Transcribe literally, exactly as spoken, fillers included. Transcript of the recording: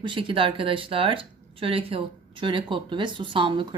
Bu şekilde arkadaşlar çörek, çörek otlu ve susamlı.